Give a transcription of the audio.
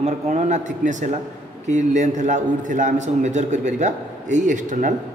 ଆମର କ'ଣ ନା ଥିକନେସ୍ ହେଲା କି ଲେନ୍ଥ ହେଲା, ୱିଡ୍ଥ ହେଲା, ଆମେ ସବୁ ମେଜର୍ କରିପାରିବା ଏଇ ଏକ୍ସଟର୍ନାଲ୍।